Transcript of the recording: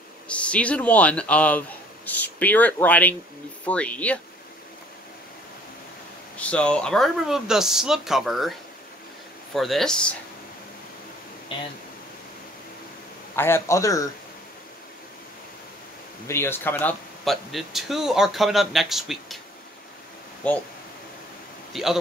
Season 1 of Spirit Riding Free. So, I've already removed the slipcover for this. And I have other videos coming up, but the two are coming up next week. Well, the other